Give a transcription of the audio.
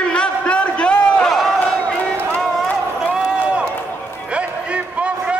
Λευτεριά! Το έγκλημα αυτό έχει υπογραφεί.